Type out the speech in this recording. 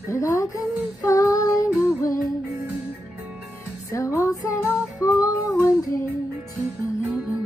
But I couldn't find a way, so I'll settle for one day to believe in.